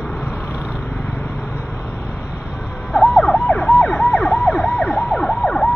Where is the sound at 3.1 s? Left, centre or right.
Left.